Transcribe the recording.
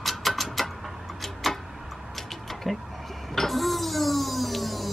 Okay.